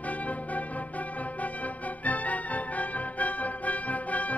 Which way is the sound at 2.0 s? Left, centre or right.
Left.